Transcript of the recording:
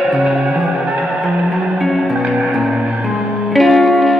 (no speech)